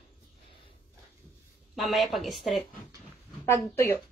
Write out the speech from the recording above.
Mamaya pag straight. Pag tuyo.